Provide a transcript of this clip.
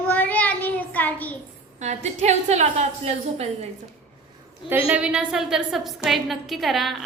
वडे आणि हे काडी. हा, ते ठेव. चल, आता आपल्याला झोपायला जायचं. तर नवीन असाल तर सबस्क्राईब नक्की करा.